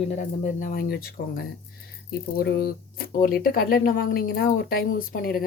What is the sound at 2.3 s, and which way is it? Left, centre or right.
A woman's voice, left.